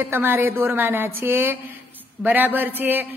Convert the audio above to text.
તમારે દોરવાના છે, બરાબર છે?